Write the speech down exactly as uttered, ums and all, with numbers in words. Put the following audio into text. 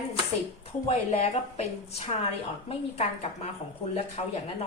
สิบถ้วยแล้วก็เป็น Chariot ไม่มีการกลับมาของคุณและเขาอย่างแน่นอน